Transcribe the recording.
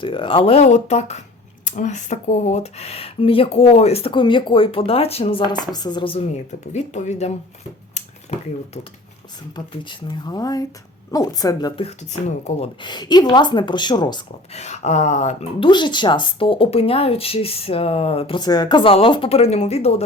Але от так, з такої м'якої подачі, ну, зараз ви все зрозумієте по відповідям. Такий от тут симпатичний гайд. Ну, це для тих, хто цінує колоди. І, власне, про що розклад? Дуже часто, опиняючись, про це я казала в попередньому відео, до